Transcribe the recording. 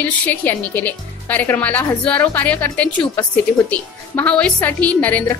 शेख यांनी केले. कार्यक्रमाला हजारो कार्यकर्त्यांची उपस्थिती होती. महावॉइससाठी नरेंद्र.